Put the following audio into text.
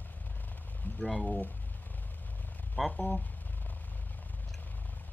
Bravo Papa.